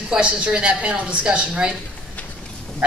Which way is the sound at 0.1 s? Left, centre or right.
Right.